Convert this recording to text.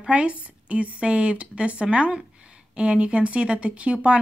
Price, you saved this amount, and you can see that the coupon